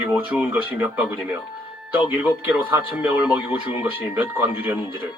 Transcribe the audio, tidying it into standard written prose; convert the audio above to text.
주운 것이 몇 바구니며 떡 7개로 4,000명을 먹이고 주운 것이 몇 광주리였는지를.